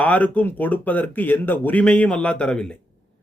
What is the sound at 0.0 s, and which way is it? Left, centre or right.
Speech, centre.